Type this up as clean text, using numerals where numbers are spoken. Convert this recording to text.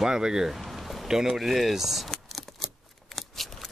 Vinyl figure. Don't know what it is.